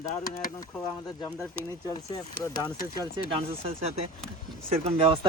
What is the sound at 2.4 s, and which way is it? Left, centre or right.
Speech, centre.